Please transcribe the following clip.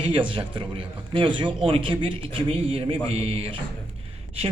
Yazacaktır buraya. Bak ne yazıyor? 12.1.2021. Şimdi